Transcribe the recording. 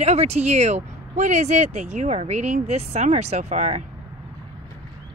Over to you. What is it that you are reading this summer so far?